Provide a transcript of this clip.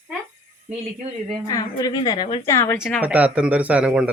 മീലിക്ക് ഉലുവ. ഉലുവയും തരാം. വെളിച്ചെണ്ണ. അപ്പൊ താത്ത എന്തൊരു സാധനം.